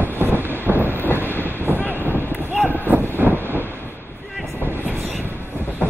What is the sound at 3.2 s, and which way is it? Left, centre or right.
Vehicle, right.